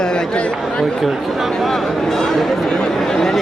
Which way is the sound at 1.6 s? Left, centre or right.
Centre.